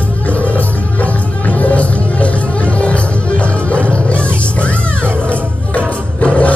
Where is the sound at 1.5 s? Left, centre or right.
Left.